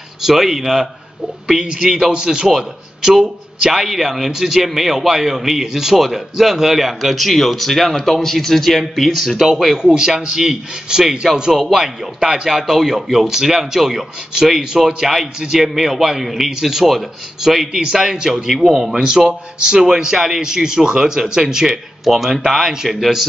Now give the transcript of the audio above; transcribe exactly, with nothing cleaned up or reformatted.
所以呢，B、C 都是错的。猪甲乙两人之间没有万有引力也是错的。任何两个具有质量的东西之间彼此都会互相吸引，所以叫做万有，大家都有，有质量就有。所以说甲乙之间没有万有引力是错的。所以第三十九题问我们说，试问下列叙述何者正确？我们答案选的是。